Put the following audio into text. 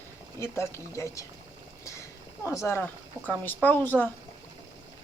І так їдять. Ну, а зараз, поки місь пауза.